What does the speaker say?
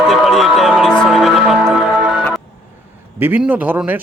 পারি, এটাই আমার ঈশ্বরের কাছে প্রার্থনা। বিভিন্ন ধরনের।